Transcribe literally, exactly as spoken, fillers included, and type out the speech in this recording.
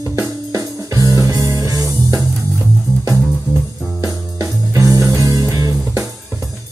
(no speech)